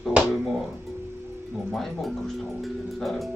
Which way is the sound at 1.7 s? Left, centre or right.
Centre.